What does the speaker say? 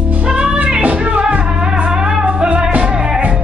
Running throughout the land.